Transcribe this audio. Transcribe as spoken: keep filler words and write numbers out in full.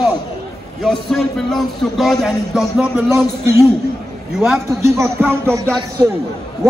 Your soul belongs to God and it does not belong to you. You have to give account of that soul.